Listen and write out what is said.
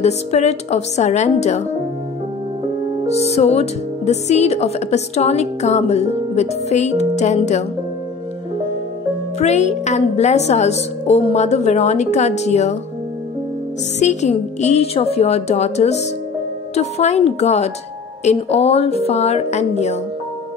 The spirit of surrender, sowed the seed of Apostolic Carmel with faith tender. Pray and bless us, O Mother Veronica dear, seeking each of your daughters to find God in all far and near.